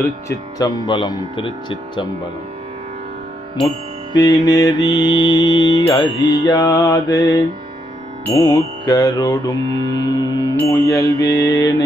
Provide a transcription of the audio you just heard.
திருச்சிற்றம்பலம் திருச்சிற்றம்பலம். முத்தி நெறி அறியாதே மூக்கரொடும் முயல்வேனை.